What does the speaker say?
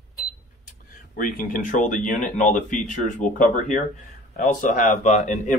where you can control the unit and all the features we'll cover here. I also have an